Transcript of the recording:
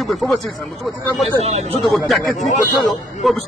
Boye fo bosilisa yango, soki bosilisa yango te, biso tokotake ti kote oyo.